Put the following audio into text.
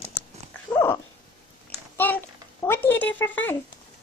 Cool. And what do you do for fun?